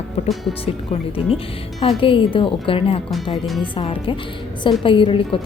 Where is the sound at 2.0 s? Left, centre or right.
Centre.